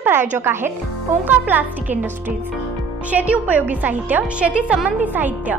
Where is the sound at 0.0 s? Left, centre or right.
Right.